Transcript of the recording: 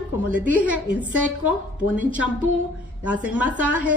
Como les dije, en seco, ponen champú, hacen masaje.